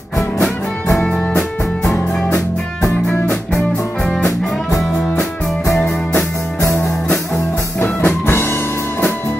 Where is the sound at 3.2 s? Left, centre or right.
Centre.